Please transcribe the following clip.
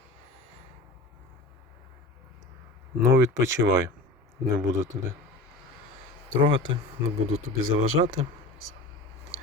Ну, відпочивай. Не буду тебе трогати, не буду тобі заважати.